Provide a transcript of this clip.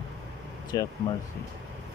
Chuck Murphy.